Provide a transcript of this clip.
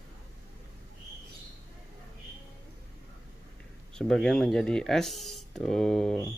Sebagian menjadi es tuh.